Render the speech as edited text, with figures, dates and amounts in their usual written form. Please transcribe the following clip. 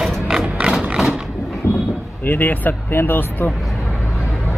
ये देख सकते हैं दोस्तों।